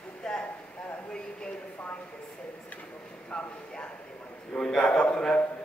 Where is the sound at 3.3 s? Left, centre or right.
Left.